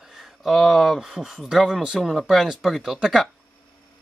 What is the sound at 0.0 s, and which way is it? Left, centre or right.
Speech, centre.